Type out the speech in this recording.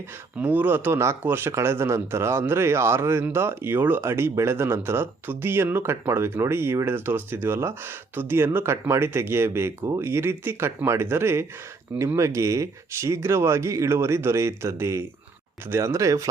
3 ಅಥವಾ 4 ವರ್ಷ ಕಳೆದ ನಂತರ, ಅಂದರೆ 6ರಿಂದ 7 ಅಡಿ ಬೆಳೆದ ನಂತರ ತುದಿಯನ್ನು ಕಟ್ ಮಾಡಬೇಕು. ನೋಡಿ, ಈ ವಿಡಿಯೋದಲ್ಲಿ ತೋರಿಸ್ತಿದ್ವಲ್ಲ, ತುದಿಯನ್ನು ಕಟ್ ಮಾಡಿ ತೆಗೆಯಬೇಕು. ಈ ರೀತಿ ಕಟ್ ಮಾಡಿದರೆ ನಿಮಗೆ ಶೀಘ್ರವಾಗಿ ಇಳುವರಿ ದೊರೆಯುತ್ತದೆ. ಅಂದರೆ.